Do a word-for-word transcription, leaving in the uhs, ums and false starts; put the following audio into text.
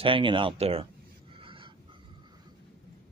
Hanging out there.